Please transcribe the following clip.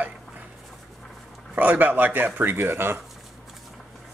Probably about like that pretty good, huh?